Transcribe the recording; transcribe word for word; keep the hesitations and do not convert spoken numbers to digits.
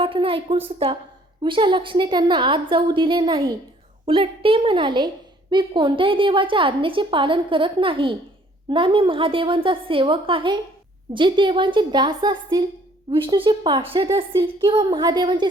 प्रार्थना ऐकून सुद्धा विशालाक्षने त्यांना आत जाऊ दिले नाही. उलट ते म्हणाले, मी कोणत्याही देवाच्या आज्ञेचे पालन करत नाही, ना मी महादेवांचा सेवक आहे. जे देवांचे दास असतील, विष्णूचे पार्षद असतील किंवा महादेवांचे.